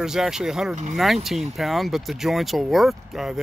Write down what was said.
Is actually 119 pound, but the joints will work.